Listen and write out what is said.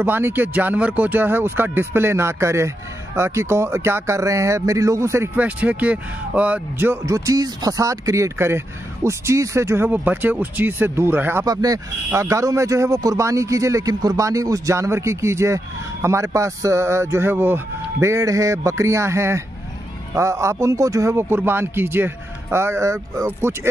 कुर्बानी के जानवर को जो है उसका डिस्प्ले ना करे कि क्या कर रहे हैं। मेरी लोगों से रिक्वेस्ट है कि जो जो चीज़ फसाद क्रिएट करे उस चीज़ से जो है वो बचे, उस चीज़ से दूर रहे। आप अपने घरों में जो है वो कुर्बानी कीजिए, लेकिन कुर्बानी उस जानवर की कीजिए। हमारे पास जो है वो भेड़ है, बकरियां हैं, आप उनको जो है वो कुर्बान कीजिए। कुछ।